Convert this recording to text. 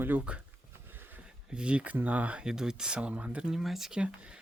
Люк. Вікна йдуть саламандр німецькі.